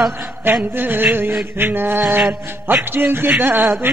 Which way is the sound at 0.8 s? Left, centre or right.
Right.